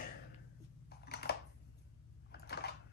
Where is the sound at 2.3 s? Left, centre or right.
Left.